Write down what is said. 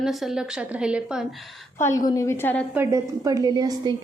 नसेल लक्षात राहिले, पण फाल्गुनी विचारात पडलेली असते.